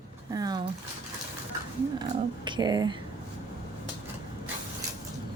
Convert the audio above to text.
Okay.